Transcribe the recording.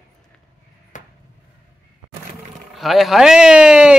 हाय हाय।